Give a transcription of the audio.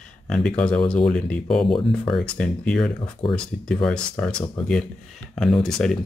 And because I was holding the power button for extended period, of course the device starts up again. And notice I didn't